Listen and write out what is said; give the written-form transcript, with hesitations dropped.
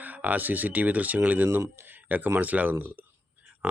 ആ CCTV ദൃശ്യങ്ങളിൽ നിന്നും ഒക്കെ മനസ്സിലാകുന്നത്.